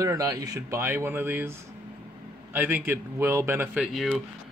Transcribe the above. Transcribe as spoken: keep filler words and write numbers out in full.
Whether or not you should buy one of these, I think it will benefit you.